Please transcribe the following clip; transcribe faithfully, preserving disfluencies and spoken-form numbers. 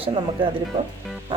നമുക്ക് അതിലിപ്പോൾ.